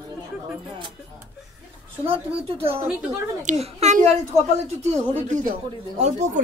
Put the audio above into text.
শোনা, তুমি একটু করবে নাকি? কপালে একটু হলুদ দিয়ে দাও, অল্প করে।